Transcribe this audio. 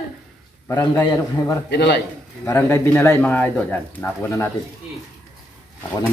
Barangay ano ba? Binalay. Barangay Binalay mga idol. Yan, nakuha na natin. Nakuha na.